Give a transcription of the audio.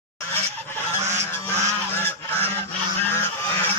(no speech)